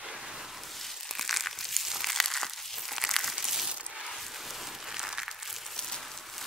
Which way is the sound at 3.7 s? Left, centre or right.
Centre.